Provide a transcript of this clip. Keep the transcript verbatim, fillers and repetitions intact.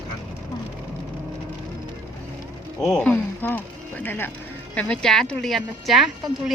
โอ้ อืมพ่อเปิดได้แล้วเห็นไหมจ๊ะทุเรียนนะจ๊ะต้นทุเรียน.